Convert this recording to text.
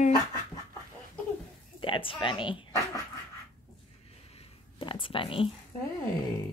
That's funny. That's funny. Hey.